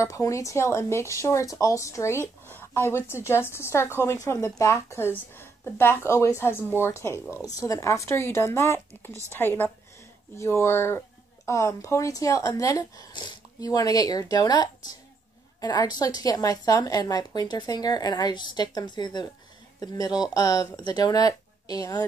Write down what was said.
Ponytail and make sure it's all straight. I would suggest to start combing from the back because the back always has more tangles. So then after you've done that, you can just tighten up your ponytail, and then you want to get your donut. And I just like to get my thumb and my pointer finger, and I just stick them through the middle of the donut and